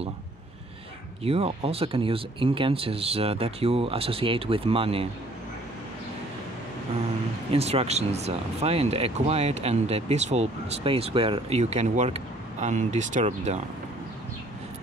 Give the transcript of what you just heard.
You also can use incenses that you associate with money. Instructions. Find a quiet and a peaceful space where you can work undisturbed.